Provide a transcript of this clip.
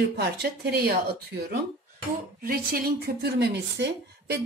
Bir parça tereyağı atıyorum. Bu reçelin köpürmemesi ve